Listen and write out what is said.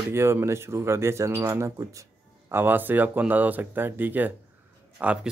और मैंने शुरू कर दिया चैनल बनाना, कुछ आवाज़ से भी आपको अंदाज़ा हो सकता है, ठीक है। आपकी।